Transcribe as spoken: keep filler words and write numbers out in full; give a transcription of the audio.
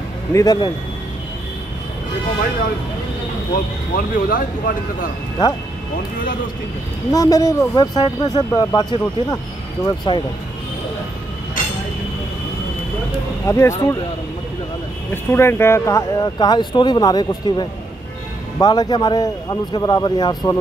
Netherlands. देखो भाई, phone भी हो जाए तो दिक्कत आ रहा। हाँ? फोन भी हो जाए दोस्ती पे ना, मेरी वेबसाइट में से बातचीत होती है ना, जो वेबसाइट है। अब ये स्टूडेंट स्टूडेंट है, कहाँ कहाँ स्टोरी बना रहे हैं कुश्ती में। बालक है हमारे अनुज के बराबर यहाँ।